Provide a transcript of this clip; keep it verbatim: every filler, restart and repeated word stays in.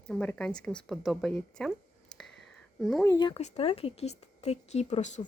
Американським сподобається. Ну і якось так, якісь такі просування.